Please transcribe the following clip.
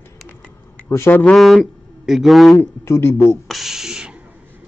Rashad Vaughn is going to the books.